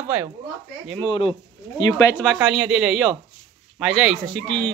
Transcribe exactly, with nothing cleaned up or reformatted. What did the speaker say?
Rafael? Demorou. E o Pets vai com a linha dele aí, ó. Mas é isso, achei que...